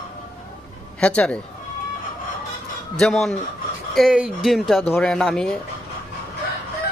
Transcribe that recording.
হ্যাচারে। যেমন এই ডিমটা ধরেন আমি।